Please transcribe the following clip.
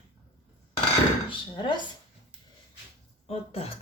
Ще раз. Отак.